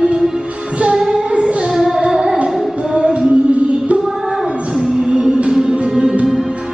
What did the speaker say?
深深的一段情。